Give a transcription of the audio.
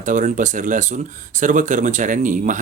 वातावरण पसरलं असून सर्व कर्मचाऱ्यांनी.